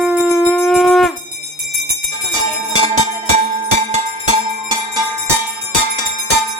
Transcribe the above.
এখন গেট বন্ধ করে দেওয়া হয়েছে।